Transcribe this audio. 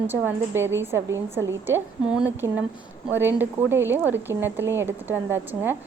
கொஞ்சம் வந்து பெர்ரிஸ் அப்படின்னு சொல்லிட்டு 3 கிண்ணம், 2 கூடையிலையும் ஒரு கிண்ணத்துலேயும் எடுத்துகிட்டு வந்தாச்சுங்க.